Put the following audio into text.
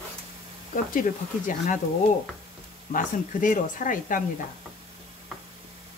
껍질을 벗기지 않아도 맛은 그대로 살아있답니다.